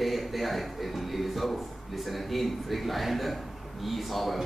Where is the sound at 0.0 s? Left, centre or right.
Centre.